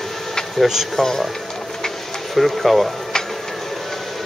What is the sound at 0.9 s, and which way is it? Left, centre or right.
Speech, centre.